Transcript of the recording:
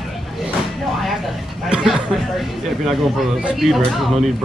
No, I have done it. Yeah, if you're not going for the speed record, there's no need.